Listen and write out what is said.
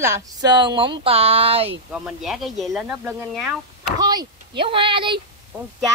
Là sơn móng tay. Rồi mình vẽ cái gì lên ốp lưng anh Ngáo? Thôi, vẽ hoa đi. Con.